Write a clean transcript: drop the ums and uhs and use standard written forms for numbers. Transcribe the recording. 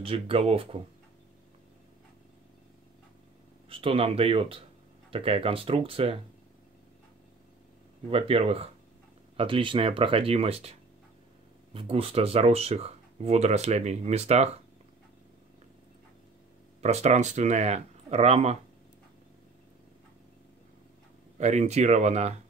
Джиг-головку. Что нам дает такая конструкция? Во-первых, отличная проходимость в густо заросших водорослями местах. Пространственная рама ориентирована.